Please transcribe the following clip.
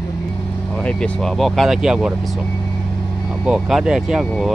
Olha aí, pessoal, a bocada aqui agora, pessoal. A bocada é aqui agora.